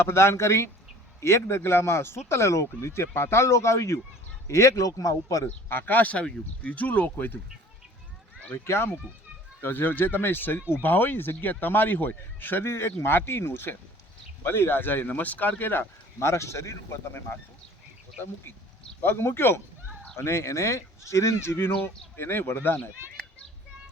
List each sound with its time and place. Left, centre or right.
0.0 s speech: left
5.6 s speech: left
8.5 s speech: left
9.6 s speech: left
16.2 s speech: left
19.0 s speech: left
22.1 s speech: left